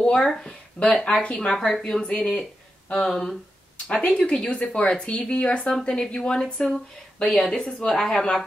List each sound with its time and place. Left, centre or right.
0.0 s speech: centre
0.9 s speech: centre
3.1 s speech: centre
3.8 s speech: centre